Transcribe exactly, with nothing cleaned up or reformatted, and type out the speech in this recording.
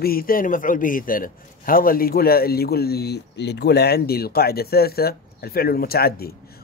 به ثاني ومفعول به ثالث. هذا اللي يقوله اللي يقول اللي تقولها عندي القاعدة الثالثة، الفعل المتعدي.